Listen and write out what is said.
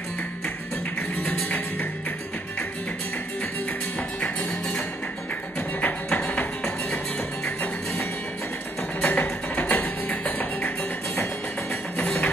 (no speech)